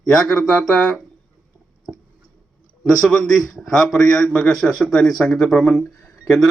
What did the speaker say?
याकरता आता नसबंदी हा पर्याय मगाशी अशोकताईंनी सांगितल्याप्रमाणे केंद्र.